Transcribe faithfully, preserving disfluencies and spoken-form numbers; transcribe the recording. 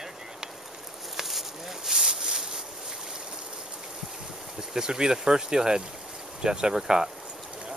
This, this would be the first steelhead Jeff's ever caught. Yeah.